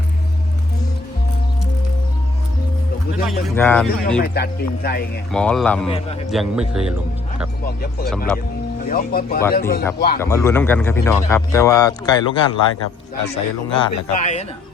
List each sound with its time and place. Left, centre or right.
3.2 s speech: centre
4.2 s speech: left
5.3 s speech: centre
7.6 s speech: left
10.2 s speech: centre